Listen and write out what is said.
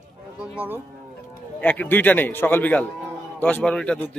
10-12। এক দুইটা নেই, সকাল বিকাল 10-12 লিটার দুধ।